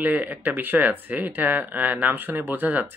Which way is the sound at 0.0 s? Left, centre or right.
Right.